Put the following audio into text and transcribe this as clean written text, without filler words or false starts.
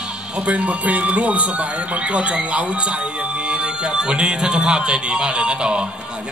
พอเป็นบทเพลงร่วมสมัยมันก็จะเล้าใจอย่างนี้นะครับ วันนี้ท่านเจ้าภาพใจดีมากเลยนะต่อ